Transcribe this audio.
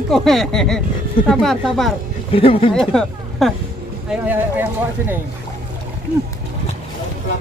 Sabar, sabar. Ayo. Ayo, ayo, ayo bawa sini.